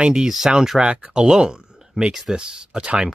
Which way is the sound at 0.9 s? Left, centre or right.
Right.